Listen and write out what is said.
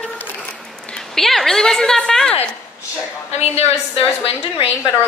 But yeah, it really wasn't that bad. I mean, there was wind and rain, but our